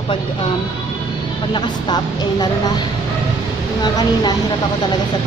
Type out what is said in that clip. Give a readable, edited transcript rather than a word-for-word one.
Pag naka-stop, eh lalo na yung mga kanina, hirap ako talaga sa